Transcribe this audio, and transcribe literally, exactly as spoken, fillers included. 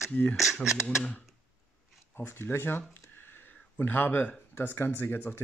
die Schablone auf die Löcher und habe das Ganze jetzt auf den